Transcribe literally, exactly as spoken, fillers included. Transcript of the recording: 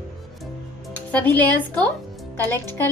सभी लेयर्स को कलेक्ट कर।